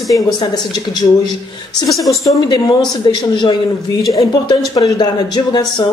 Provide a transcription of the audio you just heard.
Tenha gostado dessa dica de hoje. Se você gostou, me demonstre deixando o joinha no vídeo. É importante para ajudar na divulgação.